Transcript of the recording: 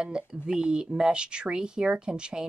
the mesh tree here can change.